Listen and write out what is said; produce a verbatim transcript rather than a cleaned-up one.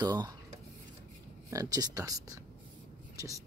Uh, just dust. Just.